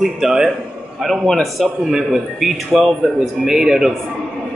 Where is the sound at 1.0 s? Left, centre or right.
Centre.